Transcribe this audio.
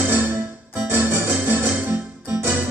(no speech)